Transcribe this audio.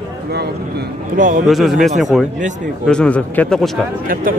Qulog'i butun. Qulog'i O'zimiz местный qo'y. Местный qo'y. O'zimizni katta qo'chqor. Katta.